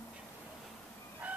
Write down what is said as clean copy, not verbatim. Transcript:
(no speech)